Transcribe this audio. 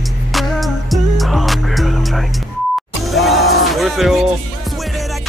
모르겠어요.